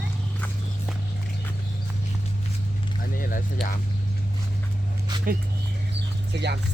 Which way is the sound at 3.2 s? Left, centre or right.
Left.